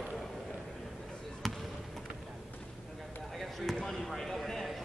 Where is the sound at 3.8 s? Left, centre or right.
Centre.